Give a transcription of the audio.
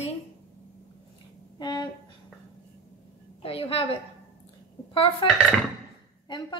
And there you have it. Perfect empanada.